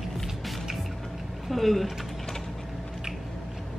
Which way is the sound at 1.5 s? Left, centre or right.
Centre.